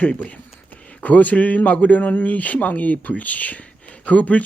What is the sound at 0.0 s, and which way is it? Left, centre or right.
Speech, left.